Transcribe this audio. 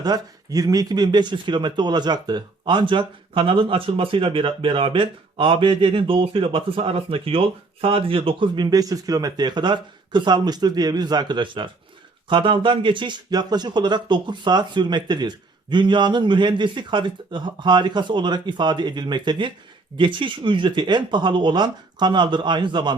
Kadar 22.500 kilometre olacaktı. Ancak kanalın açılmasıyla beraber ABD'nin doğusuyla batısı arasındaki yol sadece 9500 kilometreye kadar kısalmıştır diyebiliriz arkadaşlar. Kanaldan geçiş yaklaşık olarak 9 saat sürmektedir. Dünyanın mühendislik harikası olarak ifade edilmektedir. Geçiş ücreti en pahalı olan kanaldır aynı zamanda.